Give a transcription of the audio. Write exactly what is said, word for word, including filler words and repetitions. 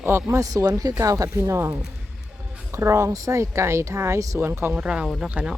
ออกมาสวนคือเก่าค่ะพี่น้อง คลองไส้ไก่ท้ายสวนของเราเนาะค่ะเนาะ